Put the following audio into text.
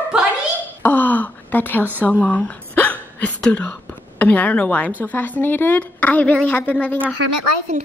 Bunny? Oh, that tail's so long. It stood up. I mean, I don't know why I'm so fascinated. I really have been living a hermit life in